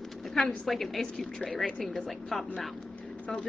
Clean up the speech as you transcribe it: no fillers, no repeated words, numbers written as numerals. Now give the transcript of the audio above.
They're kind of just like an ice cube tray, right? So you can just like pop them out. So I'll